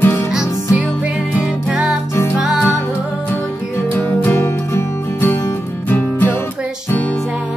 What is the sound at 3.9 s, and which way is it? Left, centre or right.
Music, left.